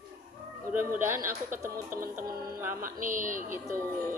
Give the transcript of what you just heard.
Mudah-mudahan aku ketemu temen-temen lama nih gitu.